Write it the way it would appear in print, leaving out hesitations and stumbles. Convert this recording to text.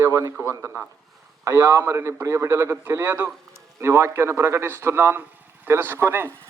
దేవానికి వందనాలు. అయ్యా, మరి నీ ప్రియ బిడ్డలకు తెలియదు, నీ వాక్యాన్ని ప్రకటిస్తున్నాను, తెలుసుకొని.